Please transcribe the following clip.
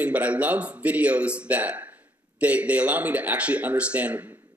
But I love videos that they allow me to actually understand.